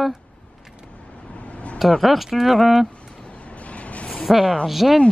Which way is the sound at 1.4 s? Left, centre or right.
Left.